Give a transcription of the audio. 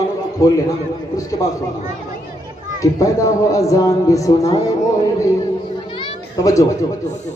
खोल लेना, फिर उसके बाद सुनना कि पैदा हो अजान भी सुनाए मौलवी। तवज्जो।